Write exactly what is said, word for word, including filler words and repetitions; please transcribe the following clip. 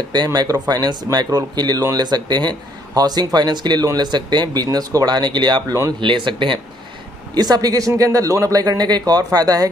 सकते हैं, micro finance micro के लिए लोन ले सकते हैं, हाउसिंग फाइनेंस के लिए लोन ले सकते हैं, बिजनेस को बढ़ाने के लिए आप लोन ले सकते हैं। इस एप्लीकेशन के अंदर लोन अप्लाई करने का एक और फायदा है।